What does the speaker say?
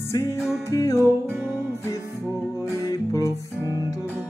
Se o que houve foi profundo.